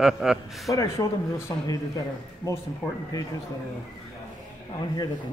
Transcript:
But I show them there's some pages that are most important pages that are on here that they